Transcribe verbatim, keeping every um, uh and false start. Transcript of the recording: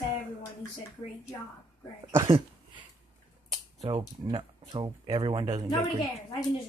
Everyone, he said, "Great job, Greg." So no, so everyone doesn't get great. Nobody cares. I can just.